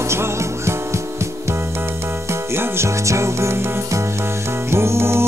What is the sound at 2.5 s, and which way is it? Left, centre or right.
Music, right.